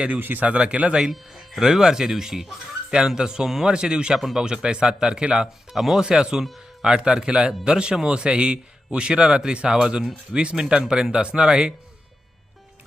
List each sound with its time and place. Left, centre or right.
0.1 s speech: right
0.4 s speech: right
1.1 s speech: centre
1.6 s speech: centre
4.1 s speech: centre
4.4 s speech: centre
5.7 s speech: centre
6.0 s speech: centre